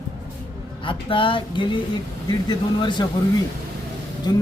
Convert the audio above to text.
आत्ता गेली 1.5 ते 2 वर्षापूर्वी.